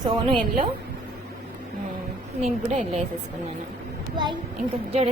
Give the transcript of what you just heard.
Sonu yellow, నేను కూడా yellow వేసేసుకున్నాను. ఇంకా జోడు.